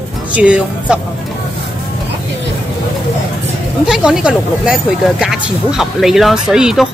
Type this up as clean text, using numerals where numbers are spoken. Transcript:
醬汁啊。咁聽講呢個六六咧，佢嘅價錢好合理啦，所以都。